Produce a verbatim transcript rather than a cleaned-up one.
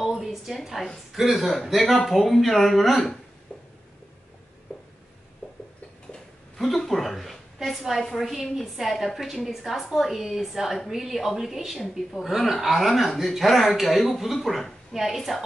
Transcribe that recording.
All these Gentiles. 그래서 내가 복음 전하는 거는 부득불하리라. That's why for him he said that preaching this gospel is uh, really obligation before God. 그거는 안 하면 안 돼. 자랑할 게 아니고 부득불하리라. Yeah, it's an